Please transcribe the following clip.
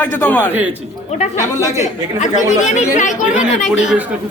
লাগছে তোমার? খেয়েছি। ওটা কেমন লাগে? আজকে বিরিয়ানি ট্রাই করবে তো নাকি? পরিবেশটা খুব।